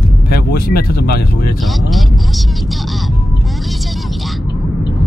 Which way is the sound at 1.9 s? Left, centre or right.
Centre.